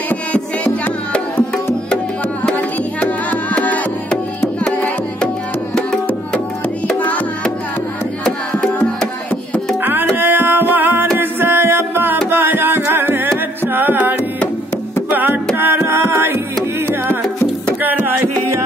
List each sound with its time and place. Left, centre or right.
3.0 s music: left
7.0 s music: left
9.8 s music: right
15.8 s a sound: right
17.8 s music: right